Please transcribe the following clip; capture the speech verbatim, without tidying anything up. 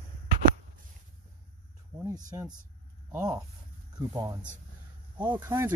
twenty cents off coupons. All kinds of